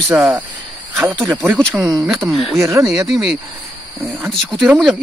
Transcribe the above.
Halatulla purikuchkan niqtam uyarirani, yatinmi antes kutiramullan.